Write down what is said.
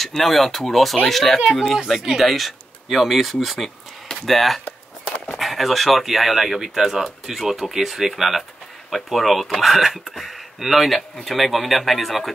Nem olyan túl rossz, oda is lehet ülni, meg ide is. Ja, mész úszni. De ez a sarki hely a legjobb itt, ez a tűzoltó készülék mellett, vagy porrautó mellett. Na minden, úgyhogy megvan minden, megnézem a.